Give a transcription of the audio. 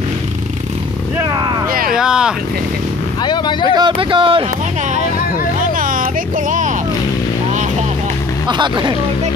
Ya. Ya. Ayo Bang Jul. Pikul, pikul. Mana? Mana? Pikul lah. Aku.